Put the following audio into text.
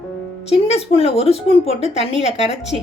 சின்ன ஸ்பூனில் ஒரு ஸ்பூன் போட்டு தண்ணியில் கரைச்சி.